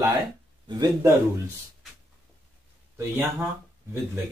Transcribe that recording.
With the rules, तो यहां with लगे।